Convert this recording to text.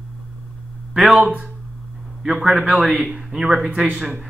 Build your credibility and your reputation.